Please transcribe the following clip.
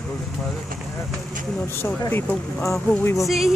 You know, to show the people who we were.